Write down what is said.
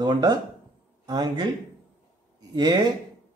അതുകൊണ്ട് angle A.